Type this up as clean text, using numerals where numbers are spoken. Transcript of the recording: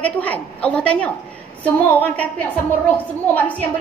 Tuhan? Allah tanya. Semua orang kafir, semua roh, semua manusia yang